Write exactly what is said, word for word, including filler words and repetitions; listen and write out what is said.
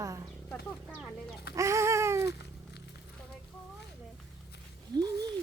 ประสบการณ์เลยแหละ อ่า ค่อยๆเลย นี่นี่